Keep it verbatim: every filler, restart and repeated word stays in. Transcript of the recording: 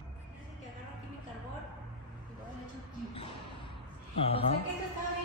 Fíjense que agarro aquí mi carbón y luego le echo aquí. Ajá. O sea que esto estaba bien.